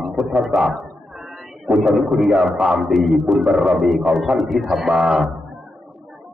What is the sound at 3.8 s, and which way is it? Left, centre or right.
A man's voice, centre.